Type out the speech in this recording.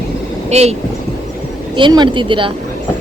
ಏಯ್, ಏನು ಮಾಡ್ತಿದ್ದೀರಾ?